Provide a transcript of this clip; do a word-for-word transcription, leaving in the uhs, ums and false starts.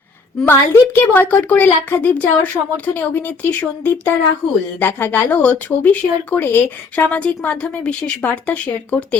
মালদ্বীপকে boycott করে লাক্ষাদ্বীপ যাওয়ার সমর্থনে অভিনেত্রী সন্দীপ্তা রাহুল। দেখা গেল ছবি শেয়ার করে সামাজিক মাধ্যমে বিশেষ বার্তা শেয়ার করতে।